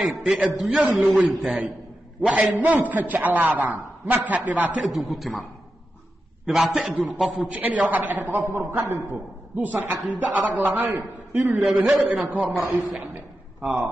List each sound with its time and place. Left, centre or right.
0.0 s a man's voice: centre
1.0 s a man's voice: right
2.5 s a man's voice: right
4.9 s a man's voice: centre
6.4 s a man's voice: centre
7.3 s a man's voice: right
11.6 s a man's voice: centre
12.3 s a man's voice: centre
13.6 s speech: right